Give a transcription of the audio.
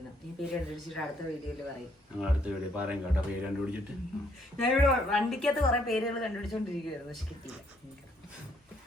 ഈ പേര് കണ്ടുപിടിച്ചിട്ട് അടുത്ത വീഡിയോയിൽ പറയും. ഞങ്ങൾ അടുത്ത വീഡിയോ പറയും കേട്ടോ, പേര് കണ്ടുപിടിച്ചിട്ട്. ഞാനിവിടെ വണ്ടിക്കകത്ത് കുറെ പേരുകൾ കണ്ടുപിടിച്ചോണ്ടിരിക്കുവായിരുന്നു, പക്ഷെ കിട്ടിയില്ല.